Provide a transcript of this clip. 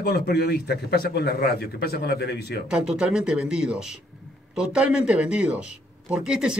Con los periodistas? ¿Qué pasa con la radio? ¿Qué pasa con la televisión? Están totalmente vendidos. Totalmente vendidos. Porque este es